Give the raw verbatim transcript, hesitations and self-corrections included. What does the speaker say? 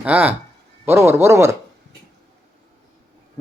हां, बरोबर बरोबर.